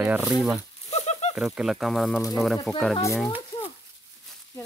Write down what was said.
Allá arriba. Creo que la cámara no los logra enfocar bien.